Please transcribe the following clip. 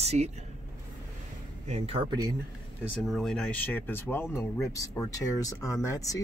Seat and carpeting is in really nice shape as well. No rips or tears on that seat.